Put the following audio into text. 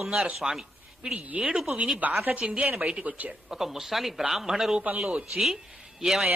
ఉన్నారు స్వామి. వీడి ఏడుపు విని బాధ చెంది ఆయన బయటికి వచ్చారు. ఒక ముసలి బ్రాహ్మణ రూపంలో వచ్చి, ఏమయ్యా